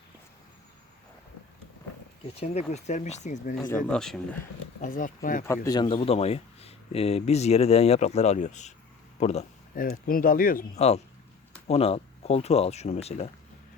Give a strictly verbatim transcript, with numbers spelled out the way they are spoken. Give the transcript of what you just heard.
Geçen de göstermiştiniz, ben izledim. Hocam bak şimdi. Azaltma yapıyorsunuz. Patlıcanda budamayı e, biz yere değen yaprakları alıyoruz. Buradan. Evet, bunu da alıyoruz mu? Al. Onu al. Koltuğu al şunu mesela.